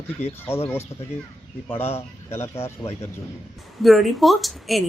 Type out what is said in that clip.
থেকে খাওয়া দাওয়ার ব্যবস্থা থাকে এই পাড়া এলাকার সবাইকার জন্য। Bureau report, N.